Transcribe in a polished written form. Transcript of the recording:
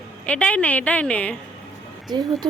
এটাই নে, এটাই নে। যেহেতু।